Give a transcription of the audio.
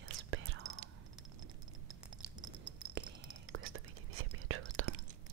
Io spero che questo video vi sia piaciuto.